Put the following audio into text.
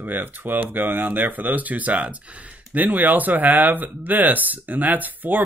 So we have 12 going on there for those two sides. Then we also have this, and that's 4